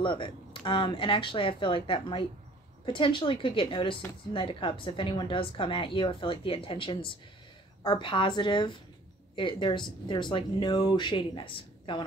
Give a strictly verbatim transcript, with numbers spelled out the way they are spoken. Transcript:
Love it. Um, and actually, I feel like that might potentially could get noticed. It's Knight of Cups. If anyone does come at you, I feel like the intentions are positive. It, there's, there's like no shadiness going